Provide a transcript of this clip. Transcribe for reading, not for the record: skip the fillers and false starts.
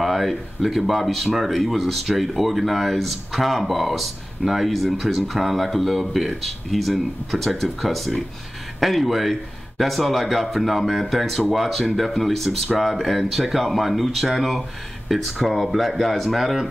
Alright, look at Bobby Shmurda. He was a straight organized crime boss. Now he's in prison crying like a little bitch. He's in protective custody. Anyway, that's all I got for now, man. Thanks for watching. Definitely subscribe and check out my new channel. It's called Black Guys Matter.